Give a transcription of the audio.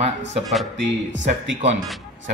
Seperti Septicon.